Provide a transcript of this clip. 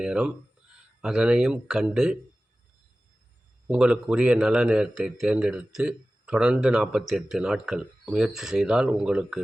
நேரம் அதனையும் கண்டு உங்களுக்குரிய நல்ல நேரத்தை தேர்ந்தெடுத்து தொடர்ந்து 48 நாட்கள் முயற்சி செய்தால் உங்களுக்கு.